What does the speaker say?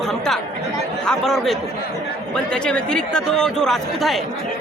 हमटा हा प्रवर्ग येतो, पण त्याच्या व्यतिरिक्त तो जो राजपूत आहे.